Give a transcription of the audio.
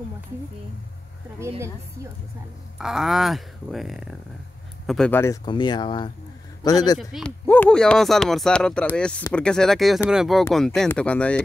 Como así. Pero bien delicioso sale. Ah, bueno. No, pues varias comidas, va. Entonces, ya vamos a almorzar otra vez. ¿Por qué será que yo siempre me pongo contento cuando hay?